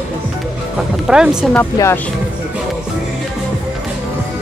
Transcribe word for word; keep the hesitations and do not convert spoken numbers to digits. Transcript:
Отправимся на пляж.